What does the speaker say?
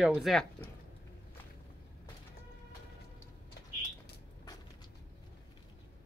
Kiểu dẹt.